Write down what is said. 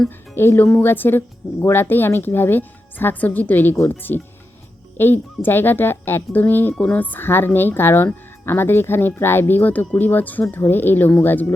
এই লম্বু গাছের গোড়াতেই আমি কিভাবে শাকসবজি তৈরি করছি। এই জায়গাটা একদমই কোনো সার নেই, কারণ আমাদের এখানে প্রায় বিগত 20 বছর ধরে এই লম্বু গাছগুলো।